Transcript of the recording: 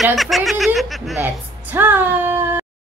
Without further ado, let's start!